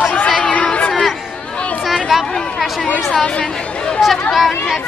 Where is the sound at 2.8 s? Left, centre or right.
Left.